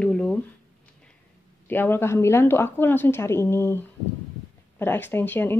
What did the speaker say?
Dulu di awal kehamilan tuh aku langsung cari ini pada extension.